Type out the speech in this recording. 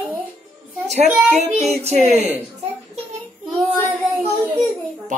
छत के पीछे।